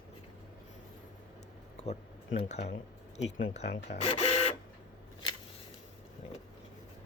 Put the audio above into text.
กดหนึ่งครั้งอีกหนึ่งครั้งครับ นี่